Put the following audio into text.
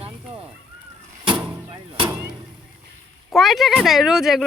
কয় টাকা দেয় রোজ এগুলো?